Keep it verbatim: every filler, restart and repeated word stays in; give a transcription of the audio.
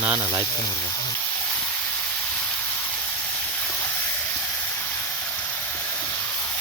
না না, লাইভ কেন করবো?